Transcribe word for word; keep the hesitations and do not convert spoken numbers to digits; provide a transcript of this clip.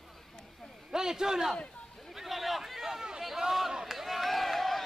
¡Dale, Chona!